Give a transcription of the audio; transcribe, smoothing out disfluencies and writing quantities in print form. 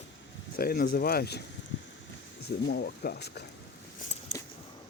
Це і називають зимова казка.